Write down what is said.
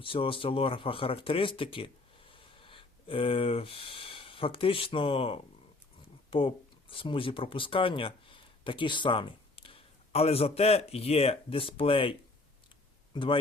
Цього осцилографа характеристики фактично по смузі пропускання такі ж самі. Але зате є дисплей.